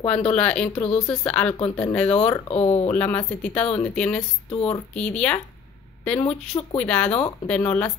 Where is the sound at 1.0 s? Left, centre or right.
Centre.